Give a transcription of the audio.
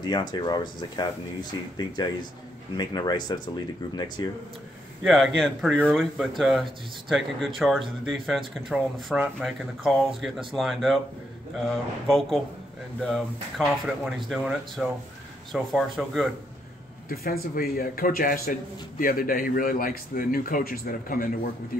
Deonte Roberts is a captain. Do you think that he's making the right steps to lead the group next year? Yeah, again, pretty early, but he's taking good charge of the defense, controlling the front, making the calls, getting us lined up, vocal and confident when he's doing it. So far, so good. Defensively, Coach Ash said the other day he really likes the new coaches that have come in to work with you.